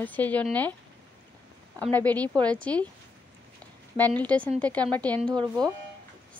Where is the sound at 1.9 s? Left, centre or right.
Centre.